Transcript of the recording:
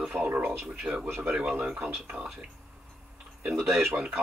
The Folderols, which was a very well-known concert party. In the days when